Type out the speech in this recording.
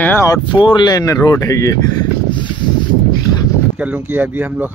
और 4 lane road है ये। कर लूँ कि अभी हम लोग।